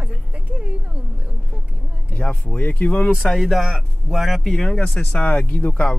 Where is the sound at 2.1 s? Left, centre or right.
Left.